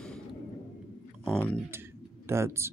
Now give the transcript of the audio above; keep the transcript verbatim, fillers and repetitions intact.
On that.